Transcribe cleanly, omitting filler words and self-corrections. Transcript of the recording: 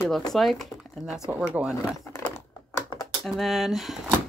Looks like, and that's what we're going with. And then